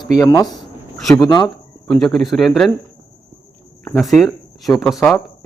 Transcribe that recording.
PMS, Shibunath, Punchakkari Surendran, Naseer, Sivaprasad.